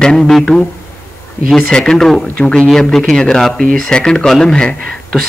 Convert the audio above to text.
Then B2, ये second row, क्योंकि ये अब देखें अगर आपकी ये सेकंड कॉलम है तो।